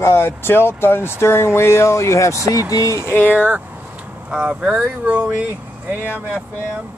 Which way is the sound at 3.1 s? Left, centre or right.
Left.